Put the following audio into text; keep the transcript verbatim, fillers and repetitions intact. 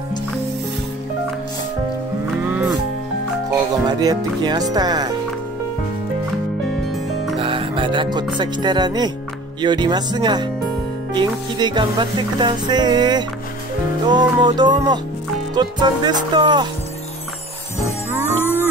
うん、ここまでやってきました。まあまだこっち来たらね、寄りますが、元気で頑張ってください。どうもどうも、こっちゃんでした。うん。